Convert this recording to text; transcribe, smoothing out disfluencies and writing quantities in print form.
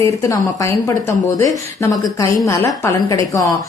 சேர்த்து நம்ம பயன்படுத்தும் போது நமக்கு கை மேல பலன் கிடைக்கும்.